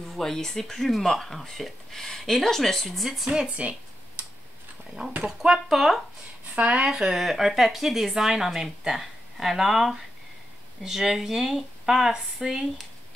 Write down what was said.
Vous voyez, c'est plus mat en fait. Et là, je me suis dit, tiens, tiens, voyons, pourquoi pas faire un papier design en même temps. Alors, je viens passer.